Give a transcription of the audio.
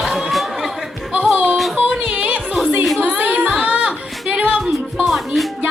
โอ้โห คู่นี้ สูสี สูสีมาก เรียกได้ว่าปอดนี้